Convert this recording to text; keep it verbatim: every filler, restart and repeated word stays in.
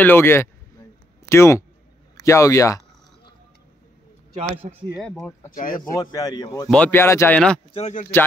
लोगे? क्यों, क्या हो गया? चाय शख्सी है, बहुत अच्छी है, बहुत प्यारी है, बहुत बहुत प्यारा चाय है ना। चलो चलो। चाय।